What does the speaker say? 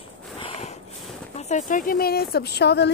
After 30 minutes of shoveling.